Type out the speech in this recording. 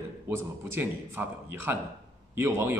我怎么不见你发表遗憾呢？也有网友。